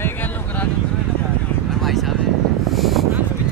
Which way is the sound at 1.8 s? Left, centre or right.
Centre.